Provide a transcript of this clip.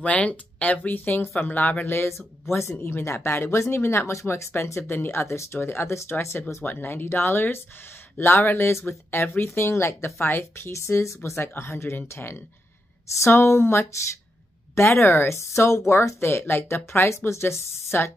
Rent, everything from Laraliz wasn't even that bad. It wasn't even that much more expensive than the other store. The other store I said was what, $90? Laraliz with everything, like the 5 pieces, was like $110. So much better. So worth it. Like the price was just such